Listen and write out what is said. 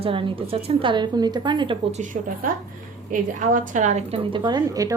যারা নিতে চাচ্ছেন তারা এরকম নিতে পারেন, এটা 2500 টাকা। এই যে আওয়াজ ছাড়া আরেকটা নিতে পারেন, এটা।